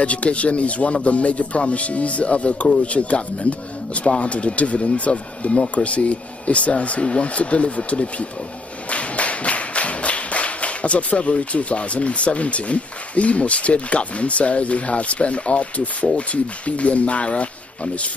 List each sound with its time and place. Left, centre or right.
0.0 s speech: left
8.9 s clapping: left
16.2 s speech: left